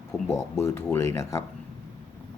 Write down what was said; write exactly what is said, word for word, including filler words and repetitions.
ผมบอกเบอร์โทรเลยนะครับ